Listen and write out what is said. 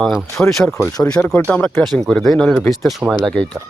সরিষার খোল, সরিষার খোলটা আমরা ক্র্যাশিং করে দিই, নাহলে ভিজতে সময় লাগে এটা।